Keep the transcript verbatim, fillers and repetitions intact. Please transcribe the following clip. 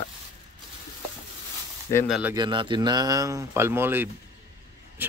Then lalagyan natin ng palmolive.